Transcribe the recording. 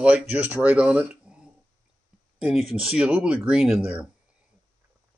Light just right on it, and you can see a little bit of green in there.